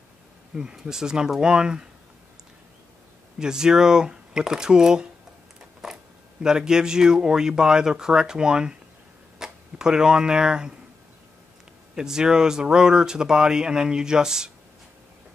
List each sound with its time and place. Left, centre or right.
0.6 s speech: centre
3.3 s speech: centre
5.8 s a sound: centre
6.4 s speech: centre
11.9 s speech: centre